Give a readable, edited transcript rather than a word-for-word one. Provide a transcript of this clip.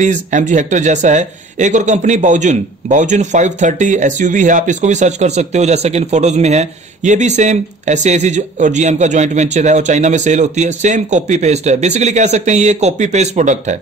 MG Hector जैसा है। एक और कंपनी बाओजुन 530 SUV है, आप इसको भी सर्च कर सकते हो जैसा कि इन फोटोज में है। ये भी सेम SAIC और GM का ज्वाइंट वेंचर है और चाइना में सेल होती है, same copy paste है। बेसिकली कह सकते हैं ये copy paste product है।